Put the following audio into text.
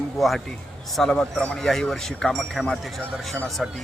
गुवाहाटी. सालाबादप्रमाणे याही वर्षी कामाख्या मातेच्या दर्शनासाठी.